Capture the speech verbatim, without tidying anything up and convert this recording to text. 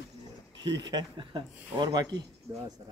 ठीक है, और बाकी? दुआ।